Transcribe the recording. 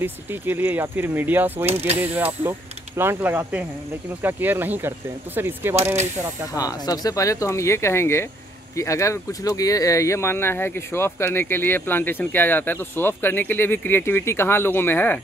Publicity के लिए या फिर मीडिया शोइंग के लिए जो है आप लोग प्लांट लगाते हैं लेकिन उसका केयर नहीं करते हैं, तो सर इसके बारे में भी सर आप क्या कहना चाहेंगे? सबसे पहले तो हम ये कहेंगे कि अगर कुछ लोग ये मानना है कि शो ऑफ करने के लिए प्लांटेशन किया जाता है, तो शो ऑफ करने के लिए भी क्रिएटिविटी कहाँ लोगों में है।